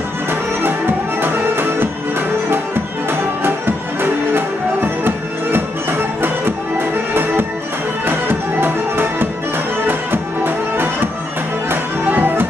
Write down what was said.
(no speech)